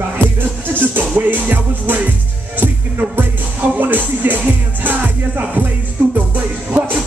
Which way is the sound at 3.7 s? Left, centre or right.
Right.